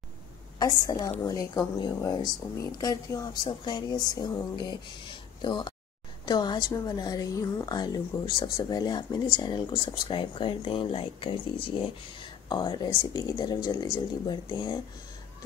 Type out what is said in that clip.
अस्सलामुअलैकुम व्यूअर्स, उम्मीद करती हूँ आप सब खैरियत से होंगे। तो आज मैं बना रही हूँ आलू गोश्त। सबसे पहले आप मेरे चैनल को सब्सक्राइब कर दें, लाइक कर दीजिए और रेसिपी की तरफ जल्दी जल्दी बढ़ते हैं।